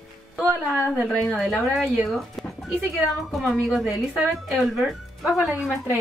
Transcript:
Todas las hadas del reino de Laura Gallego y Si quedamos como amigos de Elizabeth Elbert, Bajo la misma estrella.